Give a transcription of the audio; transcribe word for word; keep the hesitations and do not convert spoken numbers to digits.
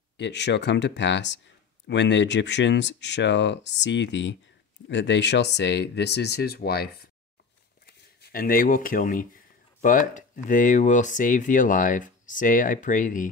It shall come to pass, when the Egyptians shall see thee, that they shall say, This is his wife, and they will kill me. But they will save thee alive. Say, I pray thee,